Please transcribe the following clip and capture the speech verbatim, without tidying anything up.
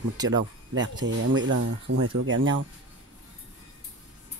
Một triệu đồng. Đẹp thì em nghĩ là không hề thua kém nhau.